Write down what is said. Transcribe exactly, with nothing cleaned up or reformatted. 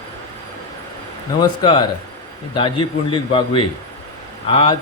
नमस्कार, मी दाजी पुंडलिक बागवे. आज.